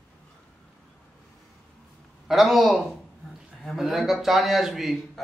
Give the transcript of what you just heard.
রামু, হ্যাঁ এক কাপ চা নিয়ে আসবি।